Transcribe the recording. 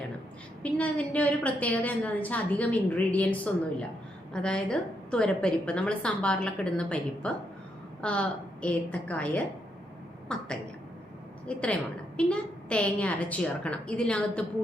പിന്നെ അതിന്റെ ഒരു പ്രത്യേകത എന്താണെന്ന് വെച്ചാൽ അധികം ഇൻഗ്രീഡിയൻസ് ഒന്നുമില്ല. അതായത് തുവരപ്പരിപ്പ്, നമ്മൾ സാമ്പാറിലൊക്കെ ഇടുന്ന പരിപ്പ്, ഏത്തക്കായ, മത്തങ്ങ, ഇത്രയുമാണ്. പിന്നെ തേങ്ങ അരച്ച് ചേർക്കണം. ഇതിനകത്ത്.